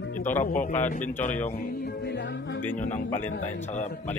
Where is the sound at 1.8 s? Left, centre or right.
Left.